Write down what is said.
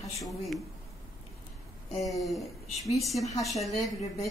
חשובים. שמי שמחה שלו לבית.